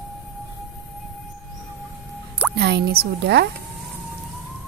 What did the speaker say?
Nah, ini sudah.